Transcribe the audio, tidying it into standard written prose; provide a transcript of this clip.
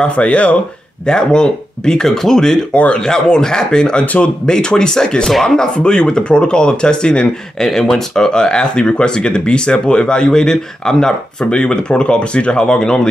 Rafael, that won't be concluded or that won't happen until May 22nd. So I'm not familiar with the protocol of testing and when an athlete requests to get the B sample evaluated, I'm not familiar with the protocol procedure, how long it normally